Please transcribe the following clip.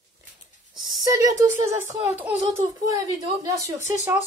Salut à tous les astronautes, on se retrouve pour la vidéo, bien sûr c'est Chance.